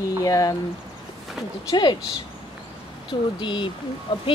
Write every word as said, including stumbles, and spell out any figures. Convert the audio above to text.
Um, the church to the opinion.